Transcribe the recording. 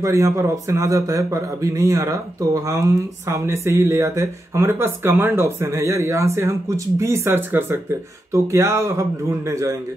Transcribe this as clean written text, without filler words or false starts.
पर यहाँ पर ऑप्शन आ जाता है, पर अभी नहीं आ रहा, तो हम सामने से ही ले आते हैं। हमारे पास कमांड ऑप्शन है यार, यहाँ से हम कुछ भी सर्च कर सकते हैं, तो क्या हम ढूंढने जाएंगे।